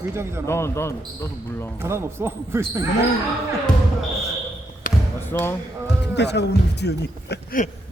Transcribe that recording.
부회장이잖아. 나도 몰라. 권한 없어? 부회장. 왔어? 경찰차가 오는 주연이.